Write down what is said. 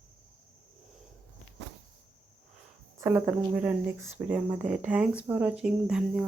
चला तर मग भेटूया नेक्स्ट व्हिडिओमध्ये. Thanks for watching. धन्यवाद.